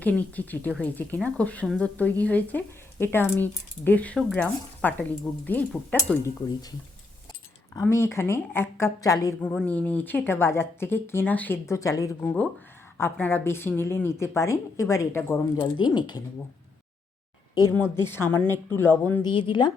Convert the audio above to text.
দেখে নিচ্ছি চিটে হয়েছে কিনা। খুব সুন্দর তৈরি হয়েছে। এটা আমি 150 গ্রাম পাটালি গুড় দিয়ে এই পুরটা তৈরি করেছি। আমি এখানে 1 কাপ চালের গুঁড়ো নিয়ে নিয়েছি। এটা বাজার থেকে কেনা সেদ্ধ চালের গুঁড়ো, আপনারা বেশি নিলে নিতে পারেন। এবার এটা গরম জল দিয়ে মেখে নেব। এর মধ্যে সামান্য একটু লবণ দিয়ে দিলাম।